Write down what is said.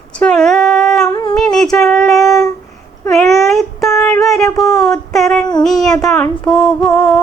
ചൊല്ലമ്മിണി ചൊല്ല്, വെള്ളിത്താഴ്വര പൂത്തിറങ്ങിയതാൺ പൂവോ.